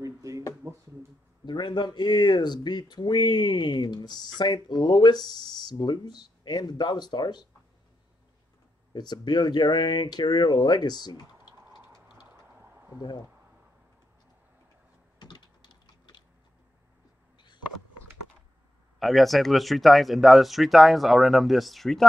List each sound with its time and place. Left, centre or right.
0.0 s drawer open or close: right
0.6 s a sound: right
1.4 s speech: left
8.9 s speech: left
12.5 s a sound: right
12.9 s speech: left
15.1 s typing: left
18.9 s speech: centre